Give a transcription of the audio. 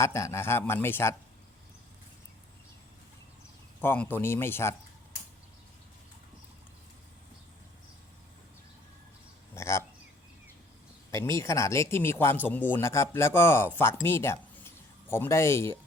นะครับมันไม่ชัด กล้องตัวนี้ไม่ชัด นะครับ เป็นมีดขนาดเล็กที่มีความสมบูรณ์นะครับ แล้วก็ฝักมีดเนี่ย ผมได้